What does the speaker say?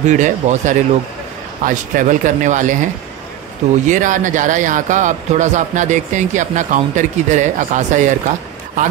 भीड़ है, बहुत सारे लोग आज ट्रैवल करने वाले हैं। तो ये रहा नज़ारा यहाँ का। अब थोड़ा सा अपना देखते हैं कि अपना काउंटर किधर है अकासा एयर का।